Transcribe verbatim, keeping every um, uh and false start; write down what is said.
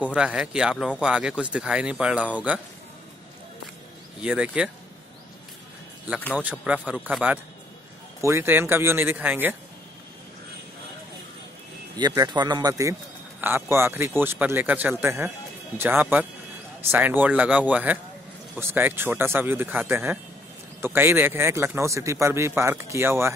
कोहरा है कि आप लोगों को आगे कुछ दिखाई नहीं पड़ रहा होगा। ये देखिए लखनऊ छपरा फर्रुखाबाद, पूरी ट्रेन का व्यू नहीं दिखाएंगे। ये प्लेटफॉर्म नंबर तीन, आपको आखिरी कोच पर लेकर चलते हैं जहां पर साइन बोर्ड लगा हुआ है, उसका एक छोटा सा व्यू दिखाते हैं। तो कई रेक हैं, एक लखनऊ सिटी पर भी पार्क किया हुआ है।